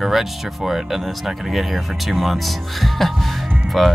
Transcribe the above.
Go register for it, and then it's not gonna get here for 2 months. But.